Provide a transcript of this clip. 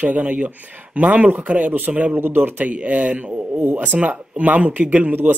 Sheeganayo maamulka kale ee Dhuusamareeb lagu doortay uu asna maamulkii Galmudug.